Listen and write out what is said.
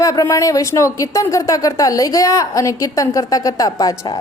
પ્રમાણે વૈષ્ણવો કીર્તન કરતા કરતા લઈ ગયા અને કીર્તન કરતા કરતા પાછા.